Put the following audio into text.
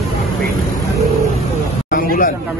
Bulan.